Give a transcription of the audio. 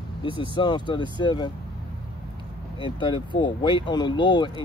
This is Psalms 37 and 34. Wait on the Lord.